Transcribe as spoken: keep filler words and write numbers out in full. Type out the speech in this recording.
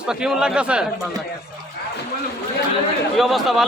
কেমন লাগতেছে? কি অবস্থা? ভালো।